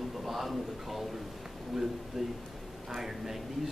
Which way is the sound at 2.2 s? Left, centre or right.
Centre.